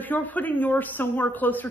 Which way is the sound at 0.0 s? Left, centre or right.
Left.